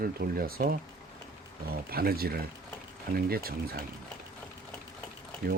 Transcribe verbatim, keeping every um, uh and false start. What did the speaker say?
돌려서 어, 바느질을 하는 게 정상입니다. 요.